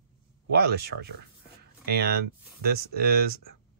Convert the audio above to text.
Wireless charger. And this is